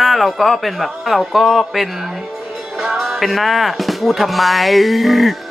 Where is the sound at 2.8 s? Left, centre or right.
Centre.